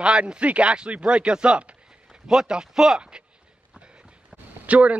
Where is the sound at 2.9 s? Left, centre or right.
Centre.